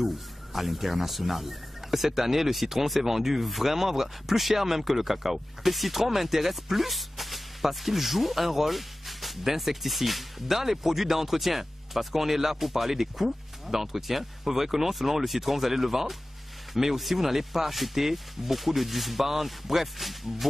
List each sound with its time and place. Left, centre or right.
0.0 s speech: centre